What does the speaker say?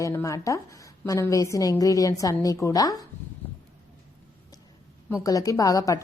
అన్నమాట. మనం వేసిన ఇంగ్రీడియంట్స్ అన్నీ కూడా ముక్కలకి బాగా.